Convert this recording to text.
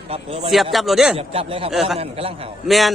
ครับ เสียบจับโลดเด้ เสียบจับเลยครับ กำลังนั่นกำลังเห่า แม่น